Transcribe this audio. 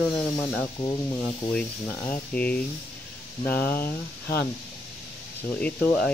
Na naman akong mga coins na aking na hunt. So ito ay